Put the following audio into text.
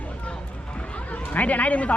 ไหนเดี๋ยวไหนเดี๋ยวมือสอง